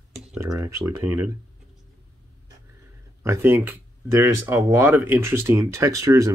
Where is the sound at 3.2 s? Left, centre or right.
Centre.